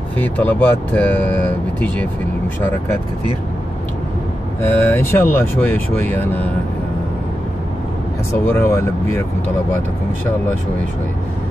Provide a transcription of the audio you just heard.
في طلبات بتيجي في المشاركات كثير. إن شاء الله شوية شوية أنا حصورها وألبي لكم طلباتكم إن شاء الله شوية شوية.